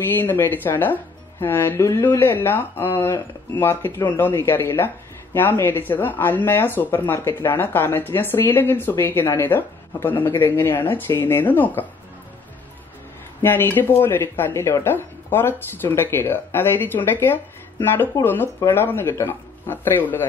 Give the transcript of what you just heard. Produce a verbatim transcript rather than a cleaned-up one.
നിന്ന് മേടിച്ചാണ്. ലുലുവിലെ എല്ലാ മാർക്കറ്റിലും ഉണ്ടോയെന്ന് എനിക്കറിയില്ല. ഞാൻ മേടിച്ചത് അൽമയ സൂപ്പർ മാർക്കറ്റിലാണ്. കാരണം വെച്ച് കഴിഞ്ഞാൽ ശ്രീലങ്കൻസ് ഉപയോഗിക്കുന്നതാണിത്. അപ്പം നമുക്കിത് എങ്ങനെയാണ് ചെയ്യുന്നതെന്ന് നോക്കാം. ഞാൻ ഇതുപോലൊരു കല്ലിലോട്ട് കുറച്ച് ചുണ്ടയ്ക്ക ഇടുക. അതായത് ഈ ചുണ്ടയ്ക്ക നടുക്കൂടൊന്ന് പിളർന്ന് കിട്ടണം, അത്രയേ ഉള്ളൂ കാര്യം.